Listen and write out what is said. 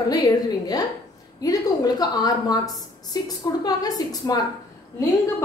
எழுதுவீங்க. இதுக்கு உங்களுக்கு 6 மார்க்ஸ், 6 கொடுப்பாங்க, 6 மார்க். லிங்க்.